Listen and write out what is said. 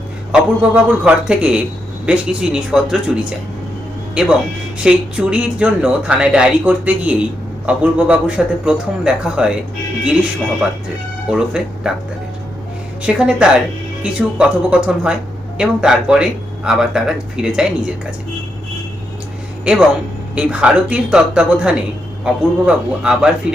অপূর্ববাবুর ঘর থেকে বেশ কিছু জিনিসপত্র চুরি যায় এবং সেই চুরির জন্য থানায় ডায়েরি করতে গিয়েই অপূর্ববাবুর সাথে প্রথম দেখা হয় গিরিশ মহাপাত্রের ওরফে ডাক্তারের। সেখানে তার কিছু কথোপকথন হয় এবং তারপরে আবার তারা ফিরে যায় নিজের কাজে। এবং এই ভারতীর তত্ত্বাবধানে অপূর্ববাবু আবার ফিরে।